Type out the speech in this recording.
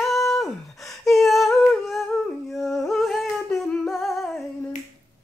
Your hand in mine.